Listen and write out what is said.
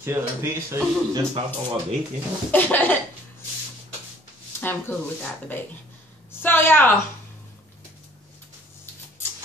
Chill and pizza, you just talking about bacon. I'm cool without the bacon. So y'all,